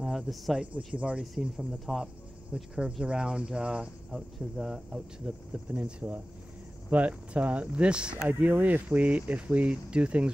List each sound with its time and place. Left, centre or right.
0.0 s speech: centre
0.9 s speech: right
1.4 s speech: centre
2.5 s speech: centre
4.1 s speech: centre
5.2 s speech: right
8.3 s speech: right